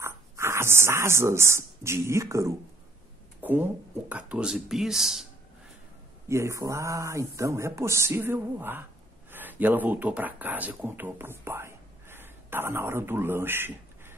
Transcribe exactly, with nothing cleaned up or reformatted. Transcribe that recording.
As asas de Ícaro com o quatorze bis. E aí falou, ah, então é possível voar. E ela voltou para casa e contou para o pai. Estava na hora do lanche.